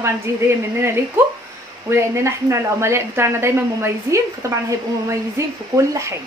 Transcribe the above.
طبعا دي هديه مننا ليكم، ولاننا إحنا العملاء بتاعنا دايما مميزين، فطبعا هيبقوا مميزين في كل حاجة.